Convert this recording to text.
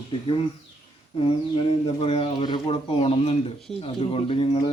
കുട്ടിക്കും ഇങ്ങനെ എന്താ പറയുക, അവരുടെ കൂടെ പോകണം എന്നുണ്ട്. അതുകൊണ്ട് ഞങ്ങൾ.